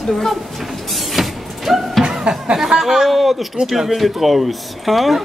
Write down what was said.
Oh, der Struppi will nicht raus. Ha?